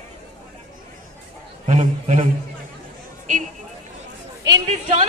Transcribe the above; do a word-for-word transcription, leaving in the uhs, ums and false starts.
Hello, hello. In, in this.